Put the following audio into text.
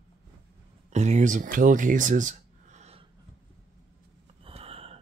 And here's the pillowcases.